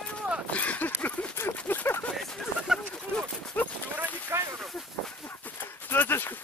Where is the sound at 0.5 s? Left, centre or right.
Left.